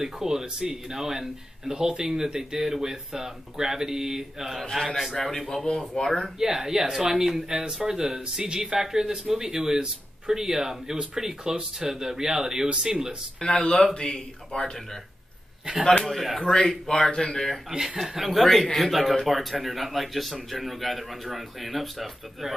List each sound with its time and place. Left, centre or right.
0.0 s speech: centre
6.4 s speech: centre
13.4 s speech: left
16.0 s speech: centre
16.8 s speech: centre
17.6 s speech: centre
18.3 s speech: centre